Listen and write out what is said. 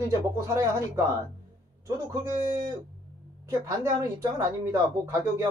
이제 먹고 살아야 하니까 저도 그게 반대하는 입장은 아닙니다. 뭐 가격이야.